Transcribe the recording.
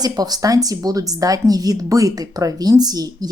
Повстанці будуть здатні відбити провінції,